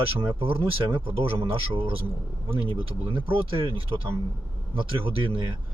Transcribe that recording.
Я повернуся, і ми продовжимо нашу розмову. Вони нібито були не проти, ніхто там на 3 години.